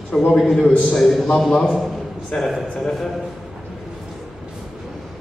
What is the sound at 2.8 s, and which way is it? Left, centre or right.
Speech, centre.